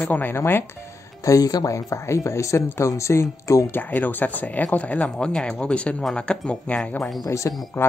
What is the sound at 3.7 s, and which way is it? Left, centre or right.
Speech, left.